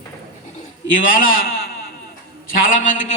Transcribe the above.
ఇవాళ చాలా మందికి.